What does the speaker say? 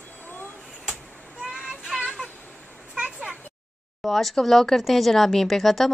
तो आज का व्लॉग करते हैं जनाब यहीं पे ख़त्म।